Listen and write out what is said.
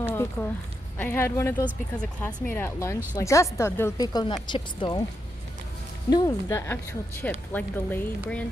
Pickle. I had one of those because a classmate at lunch, like... Just the dill pickle, not chips though. No, the actual chip, like the Lay brand.